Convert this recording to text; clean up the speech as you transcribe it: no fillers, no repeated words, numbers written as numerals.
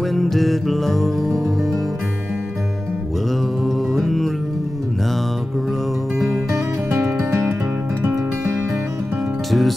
Wind did blow, willow and rue now grow. To